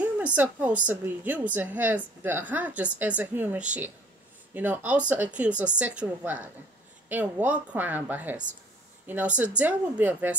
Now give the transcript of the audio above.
Humans supposed to be using the Hodges as a human shield. You know, also accused of sexual violence and war crime by Hezbollah. You know, so there will be a.